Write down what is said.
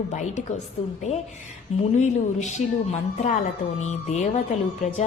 బయటకు వస్తుంటే మునులు, ఋషులు మంత్రాలతోని, దేవతలు ప్రజా.